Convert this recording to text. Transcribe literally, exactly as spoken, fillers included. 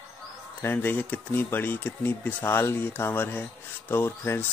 Friend देखिए कितनी बड़ी, कितनी विशाल ये कांवर है। तो और फ्रेंड्स।